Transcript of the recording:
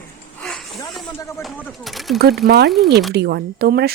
Good morning everyone, তোমরা।